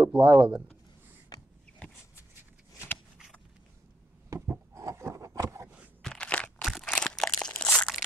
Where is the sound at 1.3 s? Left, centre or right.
Left.